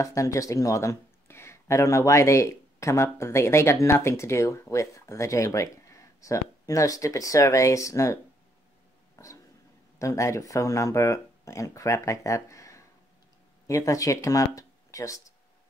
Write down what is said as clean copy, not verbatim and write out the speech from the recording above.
Then just ignore them. I don't know why they come up, but they got nothing to do with the jailbreak. So, no stupid surveys, no, don't add your phone number and crap like that. If that shit come up, just